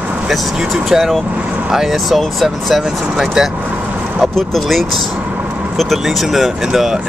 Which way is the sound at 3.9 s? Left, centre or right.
Right.